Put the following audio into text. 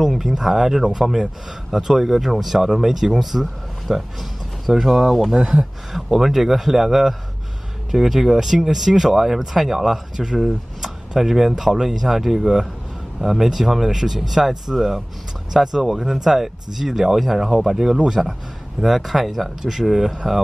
众平台啊这种方面，做一个这种小的媒体公司，对，所以说我们这个两个这个新手啊，也是菜鸟了，就是在这边讨论一下这个媒体方面的事情。下一次我跟他再仔细聊一下，然后把这个录下来给大家看一下，就是。